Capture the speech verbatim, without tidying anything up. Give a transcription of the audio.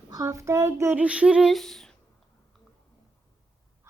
Haftaya görüşürüz.